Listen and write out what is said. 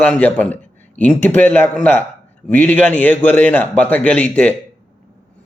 చెప్పండి. ఇంటి పేరు లేకుండా వీడు కానీ ఏ గొర్రె అయినా బతకగలిగితే.